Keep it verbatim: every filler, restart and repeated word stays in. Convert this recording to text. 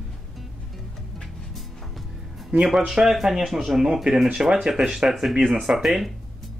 Небольшая, конечно же, но переночевать, это считается бизнес-отель.